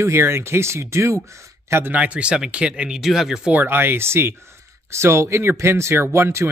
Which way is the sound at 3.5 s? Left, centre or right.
Right.